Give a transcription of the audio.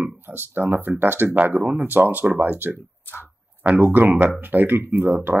Done fantastic background and songs కూడా బాగా ఇచ్చాడు. And Ugram, that title track.